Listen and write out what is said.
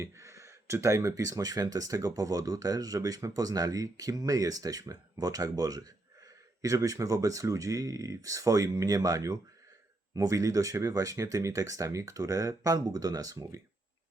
Czytajmy Pismo Święte z tego powodu też, żebyśmy poznali, kim my jesteśmy w oczach Bożych. I żebyśmy wobec ludzi i w swoim mniemaniu mówili do siebie właśnie tymi tekstami, które Pan Bóg do nas mówi.